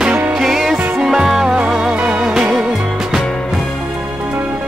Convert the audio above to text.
You kiss mine.